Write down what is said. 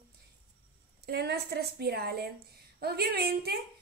La nostra spirale. Ovviamente.